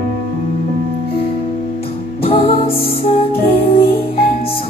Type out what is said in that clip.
덮어쓰기 위해서.